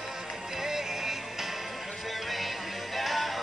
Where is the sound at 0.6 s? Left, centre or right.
Centre.